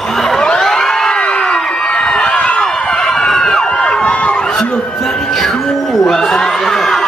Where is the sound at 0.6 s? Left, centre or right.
Centre; by 2.7 s left.